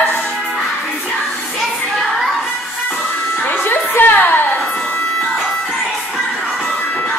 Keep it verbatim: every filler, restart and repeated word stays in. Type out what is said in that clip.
Et je saute.